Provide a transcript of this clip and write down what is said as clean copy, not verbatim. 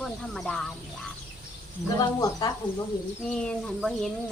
คนธรรมดานี่ล่ะ แต่ว่าหมวกกลับผมบ่เห็น แม่นหันบ่เห็น